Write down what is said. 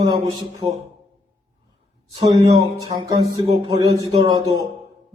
하고 싶어. 설령 잠깐 쓰고 버려지더라도.